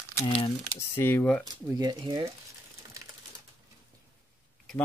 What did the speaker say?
And see what we get here. Come